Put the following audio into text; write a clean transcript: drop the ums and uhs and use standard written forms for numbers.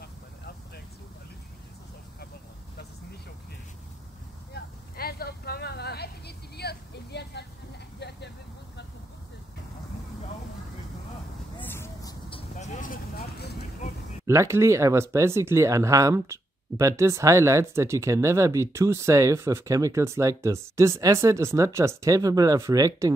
Meine erste Reaktion war literally, ist es auf Kamera. Das ist nicht okay. Ja, er ist auf Kamera. Scheiße, geht's Elias? Elias hat der wird gerade verblutet. Hast du in die Augen gekriegt, oder? Daneben ist Natriumhydroxid. Luckily, I was basically unharmed, but this highlights that you can never be too safe with chemicals like this. This acid is not just capable of reacting